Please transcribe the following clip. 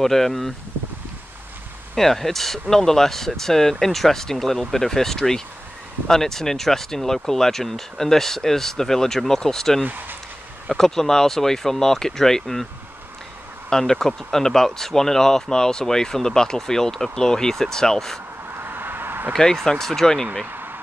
But yeah, it's nonetheless, it's an interesting little bit of history, and it's an interesting local legend. And this is the village of Muckleston, a couple of miles away from Market Drayton, and about 1.5 miles away from the battlefield of Blore Heath itself. Okay, thanks for joining me.